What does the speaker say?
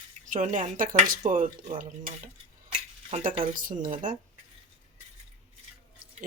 చూడండి, అంతా కలిసిపోవాలన్నమాట. అంతా కలుస్తుంది కదా.